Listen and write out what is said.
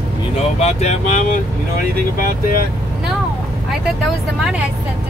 You know about that, Mama? You know anything about that? No, I thought that was the money I sent.